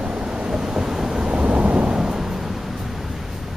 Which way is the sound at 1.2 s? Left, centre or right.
Right.